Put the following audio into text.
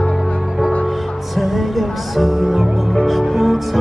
這若是流浪過。